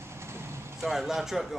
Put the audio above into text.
Sorry, loud truck going.